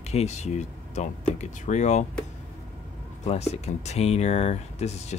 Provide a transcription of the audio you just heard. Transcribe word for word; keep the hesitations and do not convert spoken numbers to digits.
Case you don't think it's real. Plastic container. This is just